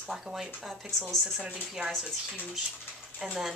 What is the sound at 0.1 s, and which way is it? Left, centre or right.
Speech, centre.